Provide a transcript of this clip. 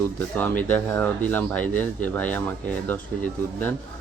তো আমি দেখা দিলাম ভাইদের যে ভাই আমাকে 10 কেজি দুধ দেন।